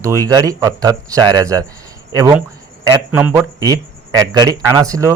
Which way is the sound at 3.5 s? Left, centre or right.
Centre.